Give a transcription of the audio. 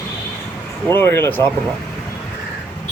உணவு வகைகளை சாப்பிட்றோம்.